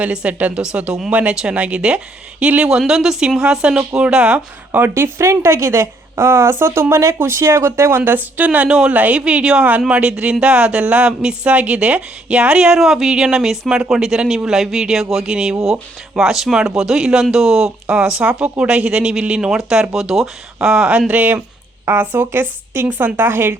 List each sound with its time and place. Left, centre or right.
0.0 s speech: right
2.6 s speech: centre
4.9 s a woman's voice: right
6.9 s a woman's voice: right
8.0 s speech: right
9.2 s speech: centre
12.7 s speech: centre
20.6 s speech: centre
21.1 s speech: right
21.8 s a woman's voice: right
22.9 s a woman's voice: right